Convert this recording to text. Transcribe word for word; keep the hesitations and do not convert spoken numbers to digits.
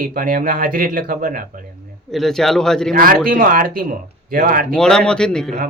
પણ એમને હાજરી એટલે ખબર ના પડે એમને. એટલે ચાલુ હાજરીમાં મૂર્તિ આરતીમાં આરતીમાં જેવા આરતી કરે મોઢામાંથી જ નીકળી. હા.